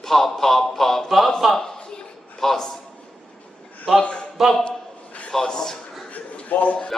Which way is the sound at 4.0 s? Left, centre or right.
Left.